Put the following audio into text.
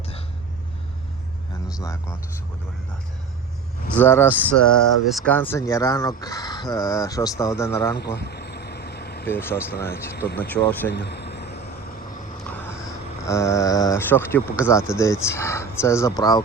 Я не знаю, як воно тут все буде виглядати. Зараз в Вісконсині ранок, 6 година ранку, 5:30 навіть. Тут ночував сьогодні. Що хотів показати, дивіться, це заправка.